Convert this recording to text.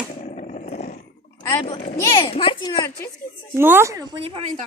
Albo, nie, Marcin Marczycki? Coś No. w stylu, bo nie pamiętam.